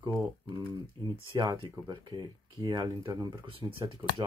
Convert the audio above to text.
Iniziatico, perché chi è all'interno di un percorso iniziatico già